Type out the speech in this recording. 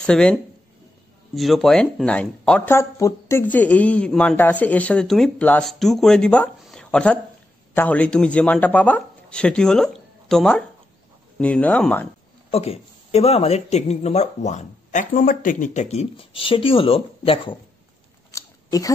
7, 0.9। অর্থাৎ প্রত্যেক যে এই মানটা আছে এর সাথে তুমি +2 করে দিবা, অর্থাৎ তাহলেই তুমি যে মানটা পাবা সেটি হলো তোমার নির্ণয় মান। ওকে, এবার আমাদের টেকনিক নম্বর 1। 1 নম্বর টেকনিকটা কি, সেটি হলো দেখো এখানে।